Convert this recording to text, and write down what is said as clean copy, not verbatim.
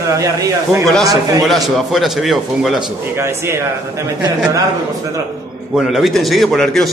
Fue un golazo, de afuera se vio, fue un golazo. Y cabeceé, la traté de meter en el largo y por suerte entró. Bueno, la viste enseguida por el arquero.